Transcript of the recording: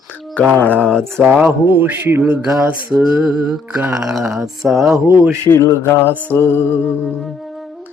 काळाचा होशील घास, काळाचा होशील घास.